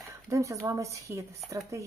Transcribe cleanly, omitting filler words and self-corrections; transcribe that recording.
Дивимося з вами схід. Стратегія.